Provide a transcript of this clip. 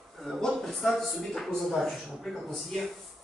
От представте собі таку задачу, що, наприклад, у нас є.